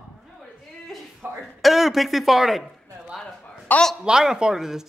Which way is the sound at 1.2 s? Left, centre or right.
Right.